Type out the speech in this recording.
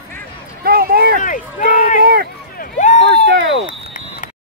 Go, Mark! Go, Mark! First down!